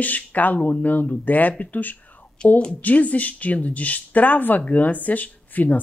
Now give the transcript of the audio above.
Escalonando débitos ou desistindo de extravagâncias financeiras.